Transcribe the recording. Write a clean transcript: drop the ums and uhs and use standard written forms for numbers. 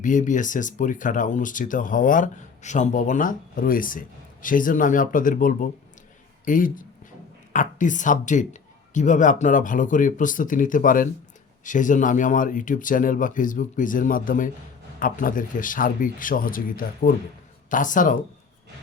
বিএবিএসএস পরীক্ষাটা অনুষ্ঠিত হওয়ার সম্ভাবনা রয়েছে। সেই জন্য আমি আপনাদের বলবো, এই 8টি সাবজেক্ট কিভাবে আপনারা ভালো করে প্রস্তুতি নিতে পারেন, সেই জন্য আমি আমার ইউটিউব চ্যানেল বা ফেসবুক পেজের মাধ্যমে আপনাদেরকে সার্বিক সহযোগিতা করব। তাছাড়াও।